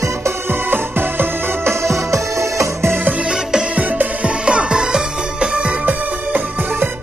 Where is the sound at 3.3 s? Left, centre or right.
Centre.